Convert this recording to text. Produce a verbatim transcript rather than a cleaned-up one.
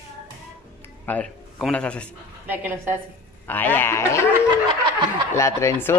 A ver, ¿cómo las haces? La que los hace. Ay, ay. La trenzuda.